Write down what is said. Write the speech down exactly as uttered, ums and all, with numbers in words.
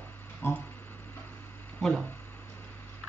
Hein. Voilà.